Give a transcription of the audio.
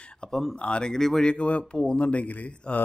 അപ്പം ആരെങ്കിലും ഈ വഴിയൊക്കെ പോകുന്നുണ്ടെങ്കിൽ